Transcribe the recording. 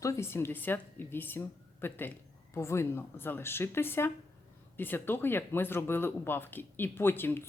188 петель повинно залишитися після того, як ми зробили убавки. І потім.